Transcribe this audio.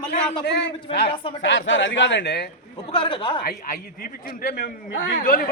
మళ్ళీ ఆ తప్పులు చూపించి మేము చేస్తామంటే సార్, సార్, అది కాదండి. ఒప్పుకోరు కదా. అయ్యి తీపిచ్చి ఉంటే మేము దీని జోలి.